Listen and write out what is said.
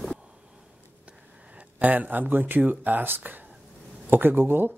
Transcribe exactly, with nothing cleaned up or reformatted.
And I'm going to ask, okay Google,